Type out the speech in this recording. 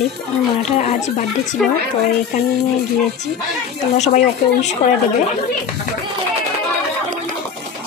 আমার মাটার আজ বার্থডে ছিল, তো এখানে গিয়েছি। তোমরা সবাই ওকে উইশ করে দেবে।